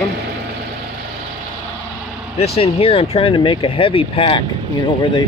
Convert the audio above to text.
This in here, I'm trying to make a heavy pack, you know, where they